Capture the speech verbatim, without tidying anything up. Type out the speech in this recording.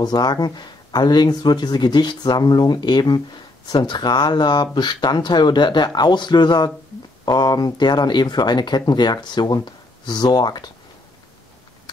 Sagen. Allerdings wird diese Gedichtsammlung eben zentraler Bestandteil oder der Auslöser, ähm, der dann eben für eine Kettenreaktion sorgt.